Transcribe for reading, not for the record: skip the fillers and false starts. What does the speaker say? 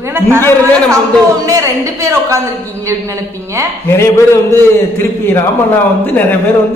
இங்க இருந்தே நம்ம வந்து ரெண்டு பேர் உட்காந்துருக்கீங்க அப்படின்னு நினைப்பீங்க. நிறைய பேர் வந்து திருப்பி ராமண்ணா வந்து நிறைய பேர் வந்து.